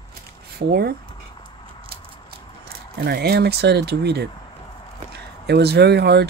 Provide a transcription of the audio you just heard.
4, and I am excited to read it. It was very hard.